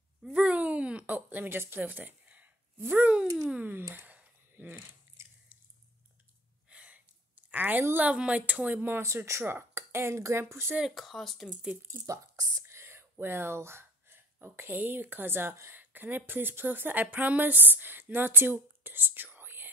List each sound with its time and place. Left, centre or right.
0.3 s a sound: centre
2.8 s speech: right
3.7 s a sound: right
6.7 s gasp: centre
8.1 s speech: centre
9.0 s speech: right
11.0 s speech: centre
12.1 s speech: right
12.6 s whispering: right
13.1 s speech: right
15.7 s speech: right